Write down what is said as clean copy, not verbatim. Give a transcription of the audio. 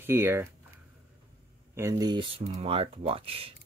Here in the smartwatch.